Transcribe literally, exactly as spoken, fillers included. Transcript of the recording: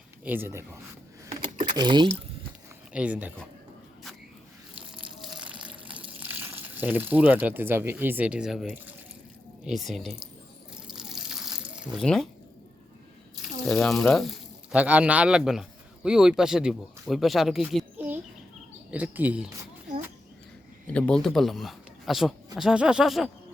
এই যে দেখো, এই এই যে দেখো, তাহলে পুরাটাতে যাবে, এই সাইডে যাবে, এই সাইডে, বুঝো নাই? তাহলে আমরা থাক, আর না, আর লাগবে না, ওই ওই পাশে দিব। ওই পাশে আরো কি কি? এটা কি? এটা বলতে পারলাম না। আসো আসো আসো আসো আসো।